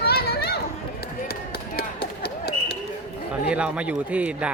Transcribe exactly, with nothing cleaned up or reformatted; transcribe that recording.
ตอนนี้เรามาอยู่ที่ด่าน